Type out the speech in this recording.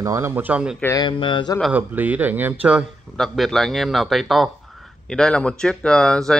Nói là một trong những cái em rất là hợp lý để anh em chơi, đặc biệt là anh em nào tay to. Thì đây là một chiếc dây.